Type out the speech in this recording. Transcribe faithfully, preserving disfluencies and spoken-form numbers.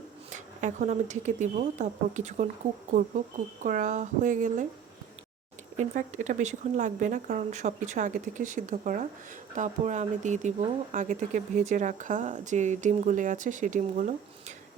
এখন আমি ঢেকে দিব, তারপর কিছুক্ষণ কুক করব। কুক করা হয়ে গেলে, ইনফ্যাক্ট এটা বেশিক্ষণ লাগবে না, কারণ সব কিছু আগে থেকে সিদ্ধ করা। তারপর আমি দিয়ে দিব আগে থেকে ভেজে রাখা যে ডিমগুলো আছে সেই ডিমগুলো।